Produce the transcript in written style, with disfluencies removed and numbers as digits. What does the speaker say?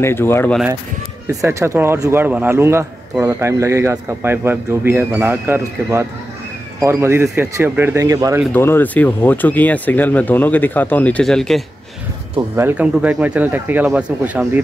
जुगाड़ बनाया, इससे अच्छा थोड़ा और जुगाड़ बना लूँगा, थोड़ा सा टाइम लगेगा। इसका पाइप वाइप जो भी है बनाकर उसके बाद और मज़ीद इसकी अच्छी अपडेट देंगे। बहरहाल दोनों रिसीव हो चुकी हैं, सिग्नल मैं दोनों के दिखाता हूँ नीचे चल के। तो welcome to back my channel technical Abbas में खुश आमदीद।